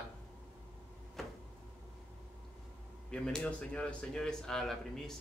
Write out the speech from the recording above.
Bienvenidos, señoras y señores, a la primicia.